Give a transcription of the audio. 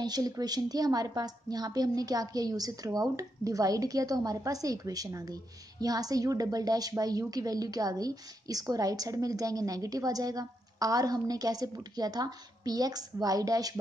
Equation थी हमारे पास। यहाँ पे हमने क्या किया, यू से थ्रू आउट डिवाइड किया तो हमारे पास ये इक्वेशन आ गई। यहाँ से u double dash by u की वैल्यू क्या आ गई, इसको राइट साइड में ले जाएंगे, नेगेटिव आ जाएगा। आर हमने कैसे पुट किया था, P x y dash.